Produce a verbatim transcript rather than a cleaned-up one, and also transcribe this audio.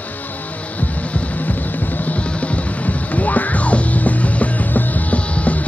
(no speech)